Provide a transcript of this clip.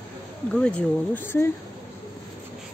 Гладиолусы.